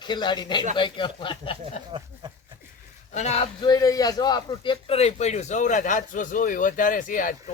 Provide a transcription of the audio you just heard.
ખેલાડી નહીં ભાઈ કે અમારા. અને આપ જોઈ રહ્યા છો, આપણું ટ્રેક્ટર પડ્યું સૌરાજ 724 વધારે છે આજ.